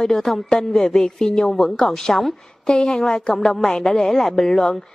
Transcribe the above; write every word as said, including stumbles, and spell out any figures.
Đưa thông tin về việc Phi Nhung vẫn còn sống thì hàng loạt cộng đồng mạng đã để lại bình luận.